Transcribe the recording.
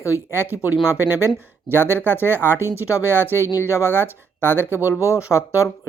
ওই একই পরিমাপে নেবেন। যাদের কাছে 8 ইঞ্চি টবে আছে এই নীল জবা গাছ, তাদেরকে বলবো সত্তর।